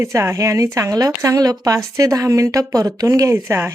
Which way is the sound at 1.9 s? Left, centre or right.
Right.